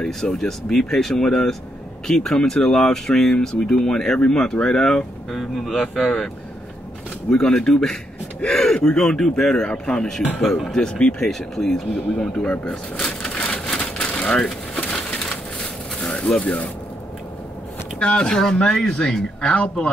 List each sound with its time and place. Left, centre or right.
0.0 s speech: centre
5.3 s speech: centre
7.2 s speech: centre
8.7 s speech: left
13.0 s a sound: centre
13.4 s a sound: left
15.0 s crushing: left
17.9 s speech: centre